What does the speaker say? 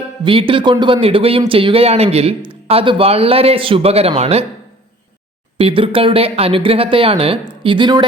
വീട്ടിൽ കൊണ്ടുവന്നിടുകയും ചെയ്യുകയാണെങ്കിൽ അത് വളരെ ശുഭകരമാണ്. പിതൃക്കളുടെ അനുഗ്രഹത്തെയാണ് ഇതിലൂടെ.